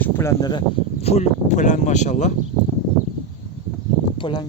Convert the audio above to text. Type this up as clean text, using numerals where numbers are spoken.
Şu polenlere full polen maşallah. Polen.